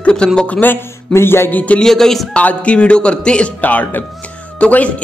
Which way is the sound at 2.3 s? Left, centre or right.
Left.